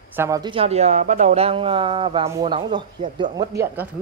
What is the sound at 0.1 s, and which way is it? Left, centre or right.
Speech, centre.